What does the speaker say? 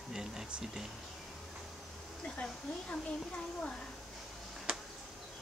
Then accident. แต่ใครบอกเฮ้ยทำเองไม่ได้หว่า